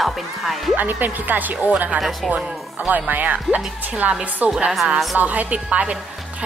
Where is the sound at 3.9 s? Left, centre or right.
Right.